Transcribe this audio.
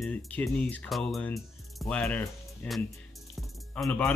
Kidneys, colon, bladder, and on the bottom.